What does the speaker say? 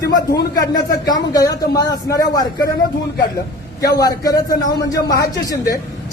प्रतिमा धुवून काढण्याचं काम गळ्यात माळ असणाऱ्या वारकऱ्यानं धुवून काढलं. त्या वारकऱ्याचं नाव म्हणजे महादजी शिंदे.